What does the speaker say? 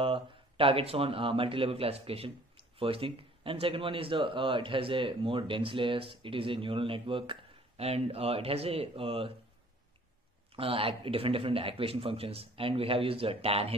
targets on multi-level classification, first thing. And second one is the it has a more dense layers. It is a neural network, and it has a different, different activation functions, and we have used the tanh.